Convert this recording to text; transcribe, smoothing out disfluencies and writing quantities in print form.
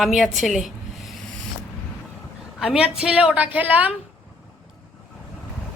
আমি আর ছেলে ওটা খেলাম।